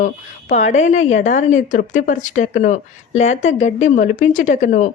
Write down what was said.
పాడైన ఎడారిని తృప్తిపరచుటకును, లేత గడ్డి మొలిపించుటకును.